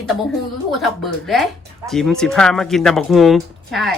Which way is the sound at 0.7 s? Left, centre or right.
Centre.